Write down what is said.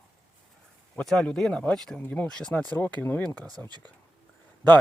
Оця людина, бачите, йому 16 років, ну він красавчик.